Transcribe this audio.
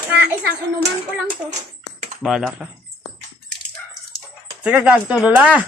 Isang inuman ko lang to. Bala ka. Sige, gagto, Lola.